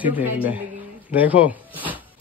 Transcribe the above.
देख ले, देखो।